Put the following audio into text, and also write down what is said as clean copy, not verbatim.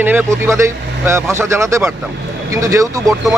নেমে প্রতিবাদেই ভাষা জানাতে পারতাম, কিন্তু যেহেতু বর্তমান।